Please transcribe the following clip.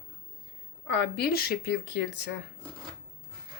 А більші півкільця.